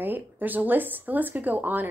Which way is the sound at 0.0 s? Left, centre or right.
Right.